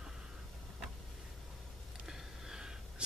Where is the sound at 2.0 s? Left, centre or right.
Centre.